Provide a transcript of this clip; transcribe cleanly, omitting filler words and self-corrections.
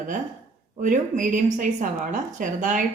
ഒരു medium size സവാള ചെറുതായിട്ട്.